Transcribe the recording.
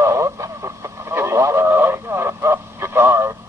What? Guitar.